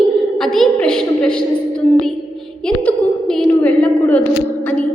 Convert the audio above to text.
అదే ప్రశ్న ప్రశ్నిస్తుంది, ఎందుకు నేను వెళ్ళకూడదు అని.